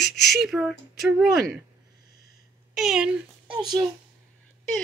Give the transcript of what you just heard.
Cheaper to run. And also, it